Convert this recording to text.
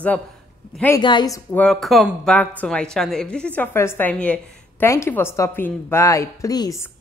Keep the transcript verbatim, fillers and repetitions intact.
Up. Hey guys, welcome back to my channel. If this is your first time here, thank you for stopping by. Please.